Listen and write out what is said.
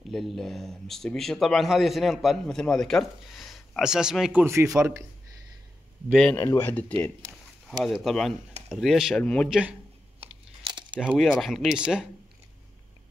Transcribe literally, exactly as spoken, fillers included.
للمستبيشي. طبعا هذه اثنين طن مثل ما ذكرت، على أساس ما يكون في فرق بين الوحدتين. هذا طبعا الريش الموجه تهوية راح نقيسه.